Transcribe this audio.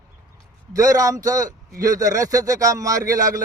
जर आमचं हे जर रस्त्याचं काम मार्गी लागलं.